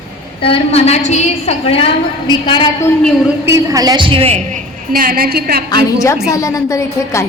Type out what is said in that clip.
तर मनाची सगळ्या विकारातून निवृत्ती झाल्याशिवाय ज्ञानाची प्राप्ती होत आणि जप नाही. झाल्यानंतर इथे काही.